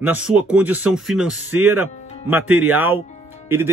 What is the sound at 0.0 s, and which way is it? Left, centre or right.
Speech, centre.